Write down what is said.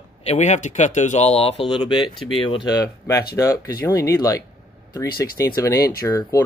And we have to cut those all off a little bit to be able to match it up, because you only need like 3/16 of an inch or